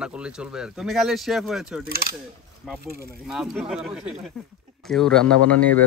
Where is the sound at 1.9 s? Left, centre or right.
Right.